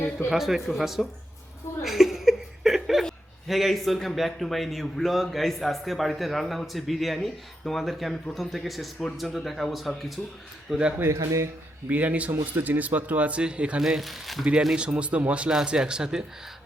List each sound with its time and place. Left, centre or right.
0.3 s a man's voice: centre
1.8 s chuckle: centre
3.4 s a man's voice: centre
11.1 s speech: right
11.9 s a man's voice: right
13.8 s a man's voice: centre